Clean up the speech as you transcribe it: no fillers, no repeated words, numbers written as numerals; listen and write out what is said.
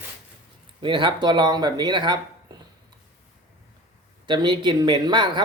นี่นะครับ ตัวรองแบบนี้นะครับ จะมีกลิ่นเหม็นมากครับ